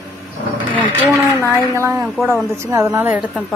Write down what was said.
என் பூனை நாய்ங்கெல்லாம் என் கூட வந்துச்சுங்க, அதனால எடுத்தேன்.